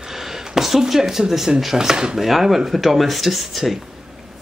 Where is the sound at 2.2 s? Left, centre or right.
Centre.